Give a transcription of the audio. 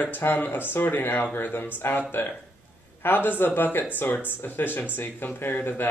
A ton of sorting algorithms out there. How does the Bucketsort's efficiency compare to that